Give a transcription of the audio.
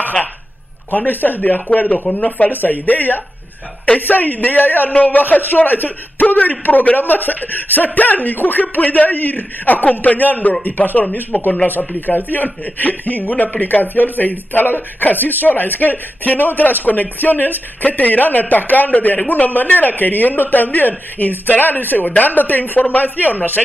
Baja. Cuando estás de acuerdo con una falsa idea, esa idea ya no baja sola. Todo el programa satánico que pueda ir acompañándolo. Y pasa lo mismo con las aplicaciones. Ninguna aplicación se instala casi sola. Es que tiene otras conexiones que te irán atacando de alguna manera, queriendo también instalarse o dándote información, no sé.